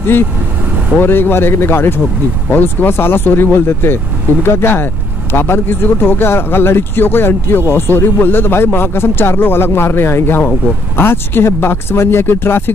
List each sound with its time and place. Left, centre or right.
1.0 s speech: left